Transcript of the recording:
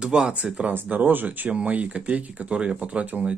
20 раз дороже, чем мои копейки, которые я потратил на